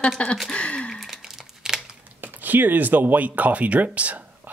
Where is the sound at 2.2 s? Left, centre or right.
Right.